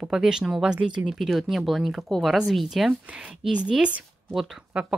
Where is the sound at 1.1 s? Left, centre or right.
Centre.